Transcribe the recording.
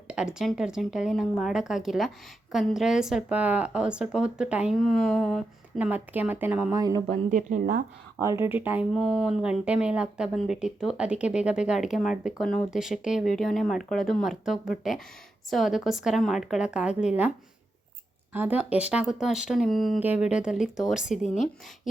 ಅರ್ಜೆಂಟಲ್ಲಿ ನಂಗೆ ಮಾಡೋಕ್ಕಾಗಿಲ್ಲ. ಯಾಕಂದರೆ ಸ್ವಲ್ಪ ಸ್ವಲ್ಪ ಹೊತ್ತು ಟೈಮು ನಮ್ಮ ಅತ್ತಿಗೆ ಮತ್ತು ನಮ್ಮಮ್ಮ ಇನ್ನೂ ಬಂದಿರಲಿಲ್ಲ. ಆಲ್ರೆಡಿ ಟೈಮು 1 ಗಂಟೆ ಮೇಲೆ ಆಗ್ತಾ ಬಂದುಬಿಟ್ಟಿತ್ತು. ಅದಕ್ಕೆ ಬೇಗ ಬೇಗ ಅಡುಗೆ ಮಾಡಬೇಕು ಅನ್ನೋ ಉದ್ದೇಶಕ್ಕೆ ವೀಡಿಯೋನೇ ಮಾಡ್ಕೊಳ್ಳೋದು ಮರ್ತೋಗ್ಬಿಟ್ಟೆ. ಸೊ ಅದಕ್ಕೋಸ್ಕರ ಮಾಡ್ಕೊಳ್ಳೋಕ್ಕಾಗಲಿಲ್ಲ. ಅದು ಎಷ್ಟಾಗುತ್ತೋ ಅಷ್ಟು ನಿಮಗೆ ವಿಡಿಯೋದಲ್ಲಿ ತೋರಿಸಿದ್ದೀನಿ.